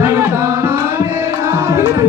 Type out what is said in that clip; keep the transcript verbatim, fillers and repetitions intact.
தானானே.